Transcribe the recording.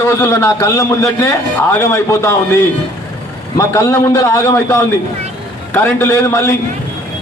రోజుల్లో నా కళ్ళ ముందటనే ఆగమైపోతా ఉంది. మా కళ్ళ ముందర ఆగమైతా ఉంది. కరెంటు లేదు మళ్ళీ.